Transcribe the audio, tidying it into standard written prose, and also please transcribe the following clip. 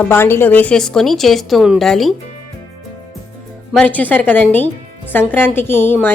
బాండీలో వేసేసుకొని చేస్తూ ఉండాలి. మరి చూసారు కదండి, సంక్రాంతికి మా